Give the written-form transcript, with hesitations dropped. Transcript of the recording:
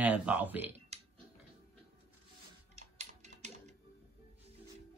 Evolve it.